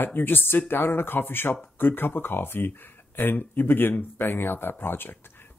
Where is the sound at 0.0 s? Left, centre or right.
Left.